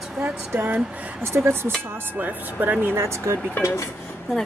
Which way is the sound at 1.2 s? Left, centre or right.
Right.